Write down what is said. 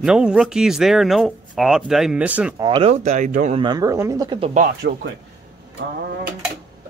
No rookies there. No. Did I miss an auto that I don't remember? Let me look at the box real quick.